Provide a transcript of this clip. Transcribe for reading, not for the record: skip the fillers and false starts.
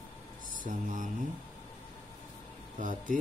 समानुपाती।